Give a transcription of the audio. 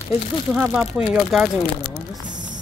It's good to have apple in your garden.